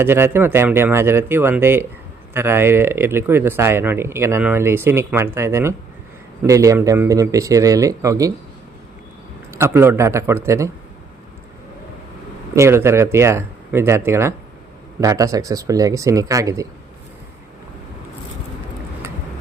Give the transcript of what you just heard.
ಹಾಜರಾತಿ ಮತ್ತು MDM ಹಾಜರಾತಿ ಒಂದೇ ಥರ ಇರಲಿಕ್ಕೂ ಇದು ಸಹಾಯ. ನೋಡಿ, ಈಗ ನಾನು ಅಲ್ಲಿ ಸಿನಿಕ್ ಮಾಡ್ತಾ ಇದ್ದೇನೆ. ಡೈಲಿ MDM ಬೆನಿಫಿಷರಿಯಲ್ಲಿ ಹೋಗಿ ಅಪ್ಲೋಡ್ ಡಾಟಾ ಕೊಡ್ತೇನೆ. 7 ತರಗತಿಯ ವಿದ್ಯಾರ್ಥಿಗಳ ಡಾಟಾ ಸಕ್ಸಸ್ಫುಲ್ಲಿಯಾಗಿ ಸಿನಿಕ್ ಆಗಿದೆ.